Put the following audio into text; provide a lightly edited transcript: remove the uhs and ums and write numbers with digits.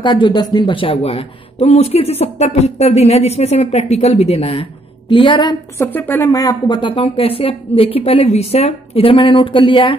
का जो 10 दिन बचा हुआ है। तो मुश्किल से 70-75 दिन है जिसमें से हमें प्रैक्टिकल भी देना है। क्लियर है? तो सबसे पहले मैं आपको बताता हूँ कैसे। आप देखिए, पहले विषय इधर मैंने नोट कर लिया है।